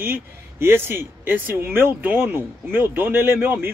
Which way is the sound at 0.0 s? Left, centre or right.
Right.